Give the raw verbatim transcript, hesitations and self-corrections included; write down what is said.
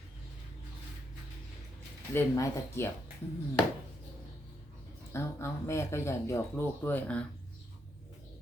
เล่นไม้ตะเกียบอื้อหือ เอาเอาแม่ก็อยากหยอกลูกด้วยอ่ะ